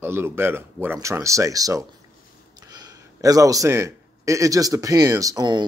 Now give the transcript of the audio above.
a little better what I'm trying to say. So, as I was saying, it just depends on